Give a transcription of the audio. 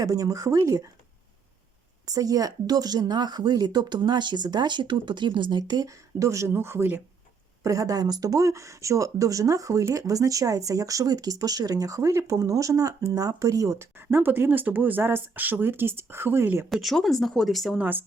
Гребенями хвилі це є довжина хвилі, тобто в нашій задачі тут потрібно знайти довжину хвилі. Пригадаємо з тобою, що довжина хвилі визначається як швидкість поширення хвилі, помножена на період. Нам потрібна з тобою зараз швидкість хвилі. Човен знаходився у нас.